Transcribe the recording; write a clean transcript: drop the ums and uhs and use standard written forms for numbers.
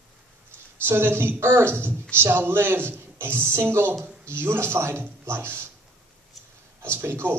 So that the earth shall live a single unified life. That's pretty cool.